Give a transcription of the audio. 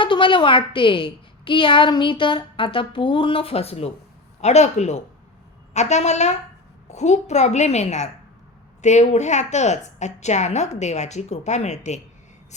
तुम्हाला वाटते की यार, मी तर आता पूर्ण फसलो, अडकलो, आता मला खूप प्रॉब्लेम येणार, तेवढ्यातच अचानक देवाची कृपा मिळते.